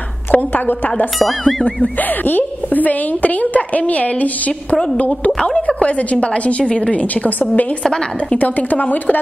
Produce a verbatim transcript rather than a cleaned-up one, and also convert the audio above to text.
Conta gotada só. E vem trinta mililitros de produto. A única coisa de embalagem de vidro, gente, é que eu sou bem estabanada. Então tem que tomar muito cuidado.